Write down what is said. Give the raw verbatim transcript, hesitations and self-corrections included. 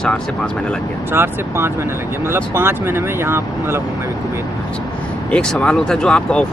चार से पाँच महीने लग गया। चार से पाँच महीने लग गया, मतलब पाँच महीने में यहाँ मतलब हूँ मैं भी कुवैत में। अच्छा, एक सवाल होता है जो आपको।